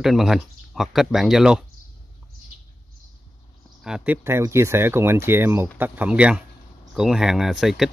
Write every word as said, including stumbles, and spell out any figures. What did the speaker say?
Trên màn hình hoặc kết bạn Zalo. À, tiếp theo chia sẻ cùng anh chị em một tác phẩm găng cũng hàng xây kích.